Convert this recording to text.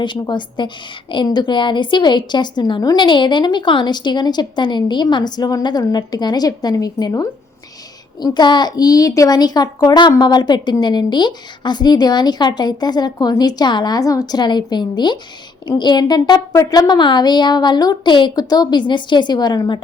డెకరేషన్కి వస్తే ఎందుకులే అనేసి వెయిట్ చేస్తున్నాను. నేను ఏదైనా మీకు ఆనెస్టీగానే చెప్తానండి, మనసులో ఉన్నది ఉన్నట్టుగానే చెప్తాను మీకు నేను. ఇంకా ఈ దివానీ కాట్ కూడా అమ్మ వాళ్ళు పెట్టిందేనండి. అసలు ఈ దివానీ కాట్ అయితే అసలు కొని చాలా సంవత్సరాలు అయిపోయింది. ఏంటంటే అప్పట్లో మా మావయ్య వాళ్ళు టేకుతో బిజినెస్ చేసేవారు అనమాట.